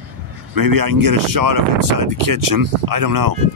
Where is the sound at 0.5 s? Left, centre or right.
Right.